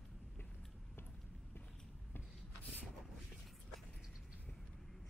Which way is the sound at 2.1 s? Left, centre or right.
Left.